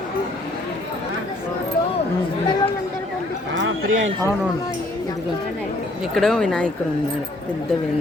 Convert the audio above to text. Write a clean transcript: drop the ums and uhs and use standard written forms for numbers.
ఇదిగో ఇక్కడ వినాయకుడు ఉన్నాడు, పెద్ద.